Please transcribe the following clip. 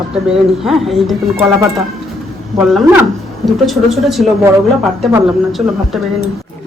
ভাতটা বেড়ে নি। হ্যাঁ, এই দেখুন কলা পাতা, বললাম না দুটো ছোট ছোট ছিল, বড়গুলো পারতে পারলাম না। চলো ভাতটা বেড়ে নি।